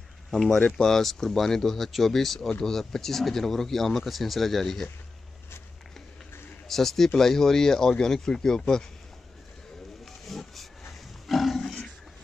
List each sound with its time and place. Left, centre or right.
0.3 s speech: centre
6.7 s speech: centre
10.2 s a sound: centre
11.2 s roaring cats: centre
11.6 s roaring cats: centre